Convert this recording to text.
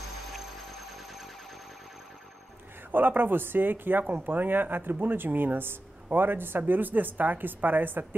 Olá para você que acompanha a Tribuna de Minas. Hora de saber os destaques para esta